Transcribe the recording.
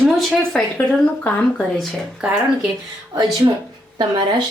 અજમો છે ફેટ કટરનું કામ કરે છે, કારણ કે અજમો તમારા